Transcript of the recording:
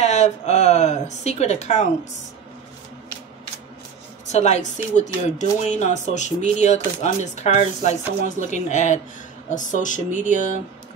Have secret accounts to like see what you're doing on social media, because on this card it's like someone's looking at a social media.